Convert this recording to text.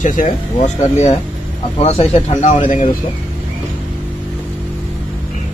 अच्छे से वॉश कर लिया है। अब थोड़ा सा इसे ठंडा होने देंगे दोस्तों।